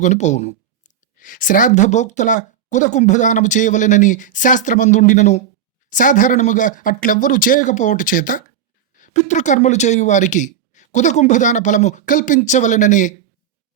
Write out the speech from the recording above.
పోవును. శ్రాద్ధభోక్తల కుదకుంభదానము చేయవలెనని శాస్త్రమందుండినను సాధారణముగా అట్లెవ్వరూ చేయకపోవట చేత పితృకర్మలు చేయు వారికి కుదకుంభదాన ఫలము కల్పించవలెననే.